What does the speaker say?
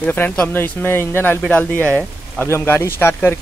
ठीक है फ्रेंड, तो हमने इसमें इंजन ऑयल भी डाल दिया है। अभी हम गाड़ी स्टार्ट करके।